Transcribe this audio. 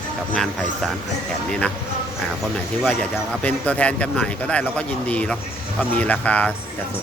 กับงานไผ่สารอัดแผ่นนี่นะ คนไหนที่ว่าอยากจะเอาเป็นตัวแทนจำหน่ายก็ได้เราก็ยินดีเนาะก็มีราคาจะส่ง